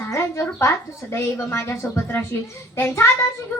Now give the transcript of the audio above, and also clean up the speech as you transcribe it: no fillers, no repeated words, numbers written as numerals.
झाडांच्या रूपात तू सदैव माझ्यासोबत राहशील. त्यांचा आदर्श घेऊन.